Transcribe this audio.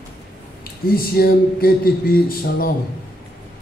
ECM KTP Shalom.